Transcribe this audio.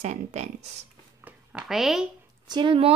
Sentence. Okay? 질문.